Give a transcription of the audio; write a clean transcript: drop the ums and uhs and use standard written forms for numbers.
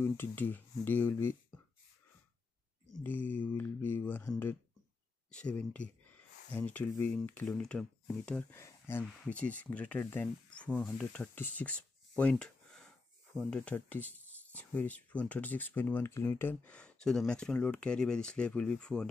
Into D, D will be 170, and it will be in kilonewton meter, and which is greater than 436.1 kilonewton. So the maximum load carried by the slab will be 400.